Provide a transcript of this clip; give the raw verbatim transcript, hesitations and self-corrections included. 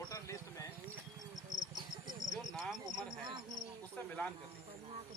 Voter list में जो नाम उम्र है उससे मिलान कर लीजिए।